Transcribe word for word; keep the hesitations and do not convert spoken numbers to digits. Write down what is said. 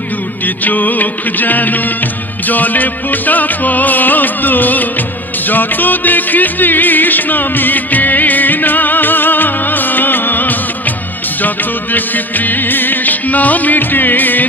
দুটি চোখ যেন জলে ফোটা পদ্ম, যত দেখি তৃষ্ণা মিটে না, যত দেখি তৃষ্ণা মিটে।